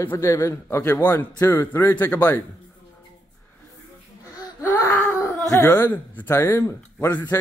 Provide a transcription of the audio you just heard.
Wait for David. Okay, 1, 2, 3, take a bite. Is it good? Is it טעים? What does it taste?